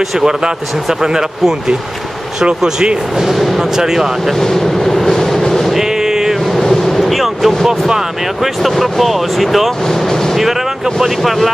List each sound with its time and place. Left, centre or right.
2.4 s speech: right
3.3 s speech: centre
4.4 s vehicle: centre
5.4 s music: centre
5.7 s a sound: centre
6.6 s a sound: centre
7.0 s a sound: centre
8.6 s speech: centre
11.0 s speech: centre